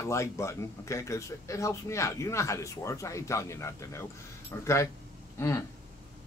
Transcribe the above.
Like button, okay, because it helps me out. You know how this works. I ain't telling you nothing new, okay?